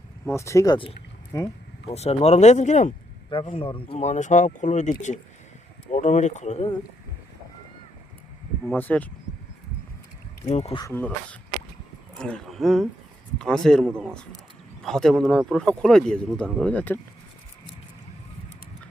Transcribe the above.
মাছ ঠিক আছে। হুম। মাছটা নরম দেখেছেন কিরম? ব্যাপক নরম। মানে সব খোলোই দিচ্ছে, অটোমেটিক খোলো। হ্যাঁ। মাছের ইয়েও খুব সুন্দর আছে। কাঁচের মতো মাছ, ভাতের মতো নয়, পুরো সব খোলাই দিয়েছে নূতন করে, যাচ্ছেন।